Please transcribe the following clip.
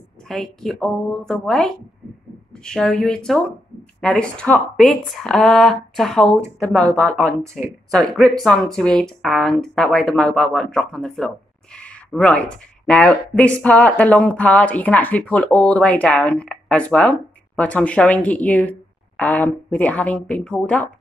Take you all the way to show you it all. Now this top bit to hold the mobile onto. So it grips onto it and that way the mobile won't drop on the floor. Right, now this part, the long part, you can actually pull all the way down as well, but I'm showing it you with it having been pulled up.